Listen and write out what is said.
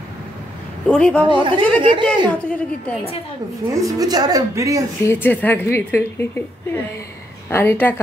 ওরে বাবা, অত জোরে গিট দেয় না, অত জোরে গিট দেয় না। বেঁচে থাকবি তুই। আর এটা।